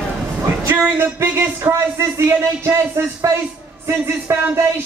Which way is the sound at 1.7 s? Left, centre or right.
Right.